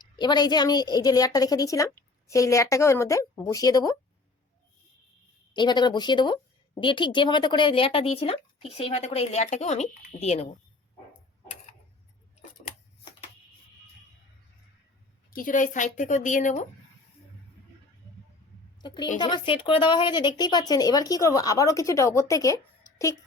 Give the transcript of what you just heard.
এবার এই যে আমি এই যে লেয়ারটা রেখে দিয়েছিলাম, সেই লেয়ারটাকেও এর মধ্যে বসিয়ে দেবো। এইভাবে করে বসিয়ে দেবো। দিয়ে ঠিক যেভাবে করে লেয়ারটা দিয়েছিলাম ঠিক সেইভাবে করে এই লেয়ারটাকেও আমি দিয়ে নেব। কিছুটা এই সাইড থেকেও দিয়ে নেব। তো ক্রিমটা আমার সেট করে দেওয়া হয়ে গেছে, দেখতেই পাচ্ছেন। এবার কি করবো, আবারও কিছুটা ওপর থেকে ঠিক।